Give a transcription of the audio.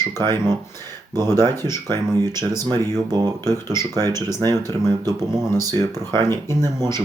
Шукаємо благодаті, шукаємо її через Марію, бо той, хто шукає через неї, отримує допомогу на своє прохання і не може.